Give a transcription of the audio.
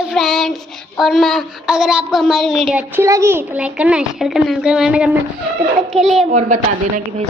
Friends, और मैं अगर आपको हमारी वीडियो अच्छी लगी तो लाइक करना, शेयर करना, कमेंट करना। तब तक के लिए और बता देना कि भाई।